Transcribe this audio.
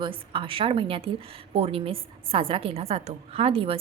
दिवस आषाढ महिन्यातील पौर्णिमेस साजरा केला जातो. हा दिवस.